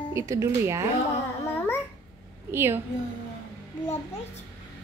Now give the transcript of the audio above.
Itu dulu ya. Mama. Iyo. Habis.